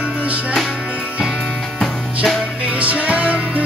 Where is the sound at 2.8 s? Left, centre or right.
Right.